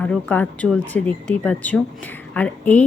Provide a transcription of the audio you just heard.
আরও কাজ চলছে, দেখতেই পাচ্ছ। আর এই